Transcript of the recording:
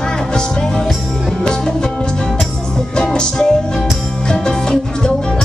Space, moving as fast as the interstate. Confused, oh.